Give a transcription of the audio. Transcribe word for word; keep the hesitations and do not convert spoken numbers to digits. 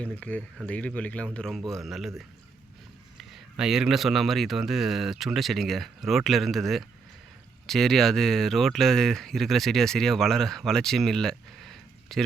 எனக்கு அந்த இடுப்பு வலிக்கெலாம் வந்து ரொம்ப நல்லது. நான் ஏற்கனவே சொன்ன மாதிரி இது வந்து சுண்டை செடிங்க, ரோட்டில் இருந்தது. சரி, அது ரோட்டில் இருக்கிற செடி அது சரியாக வளர வளர்ச்சியும் இல்லை. சரி.